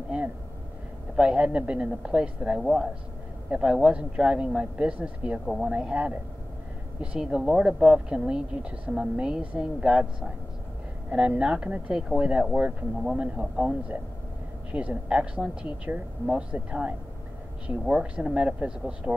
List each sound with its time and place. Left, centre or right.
1.1 s speech: centre